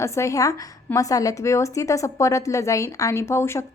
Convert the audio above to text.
असं ह्या मसाल्यात व्यवस्थित असं परतलं जाईल आणि पाहू शकता.